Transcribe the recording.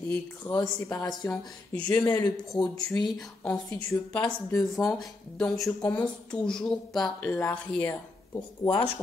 Des grosses séparations. Je mets le produit, ensuite je passe devant. Donc je commence toujours par l'arrière. Pourquoi? Je